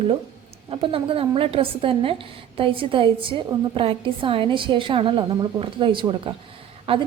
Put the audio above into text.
ഉള്ളൂ. അപ്പം നമുക്ക് നമ്മളെ ഡ്രസ്സ് തന്നെ തയ്ച്ച് തയ്ച്ച് ഒന്ന് പ്രാക്ടീസ് ആയതിന് ശേഷമാണല്ലോ നമ്മൾ പുറത്ത് തയ്ച്ച് കൊടുക്കുക. അതിന്.